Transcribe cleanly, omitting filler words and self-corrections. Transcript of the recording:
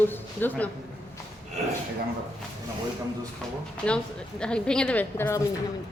Juice নাও। এই যে আমরা welcome juice খাবো। নাও, ভেঙে দেবে, দাঁড়াও আমি।